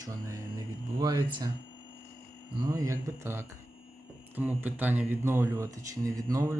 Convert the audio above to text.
Не відбувається. Ну, якби так. Тому питання, відновлювати чи не відновлювати.